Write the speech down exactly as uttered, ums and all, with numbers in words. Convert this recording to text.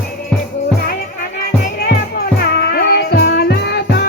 રે ભૂલાય કાના નહીં રે ભૂલાય. કાના.